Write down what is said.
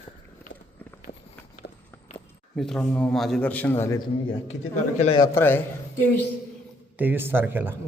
मित्रांनो, माझे दर्शन झाले, तुम्ही घ्या. किती तारखेला यात्रा आहे? 23. 23 तारखेला.